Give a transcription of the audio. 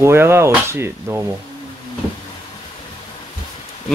ゴーヤが美味しい。どうも。